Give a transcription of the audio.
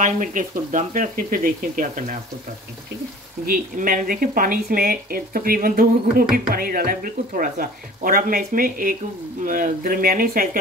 5 minute के इसको दम पे रखती हूँ, फिर देखती हूँ क्या करना है आपको बताती हूँ, ठीक है जी। मैंने देखे पानी इसमें तकरीबन 2 घूंटी पानी डाला है, बिल्कुल थोड़ा सा। और अब मैं इसमें एक दरमियानी साइज़ का।